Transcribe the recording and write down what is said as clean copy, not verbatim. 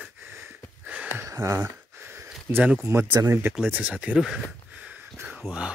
जानुको मजा नै बेग्लै छ साथीहरू। वा।